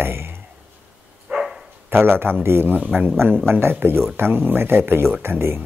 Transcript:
ถ้าเราทำดีมันได้ประโยชน์ทั้งไม่ได้ประโยชน์ท่านเอง